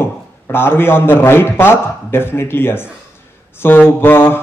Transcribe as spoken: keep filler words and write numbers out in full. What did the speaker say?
But are we on the right path? Definitely yes. So.